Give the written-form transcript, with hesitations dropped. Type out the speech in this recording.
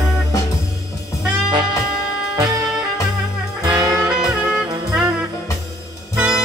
(no speech)